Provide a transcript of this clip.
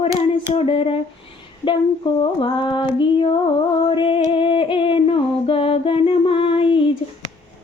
રણછોડરાય ડંકો વાગ્યો રે, એનો ગગનમાં.